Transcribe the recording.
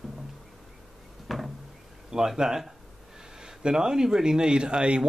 like that, then I only really need a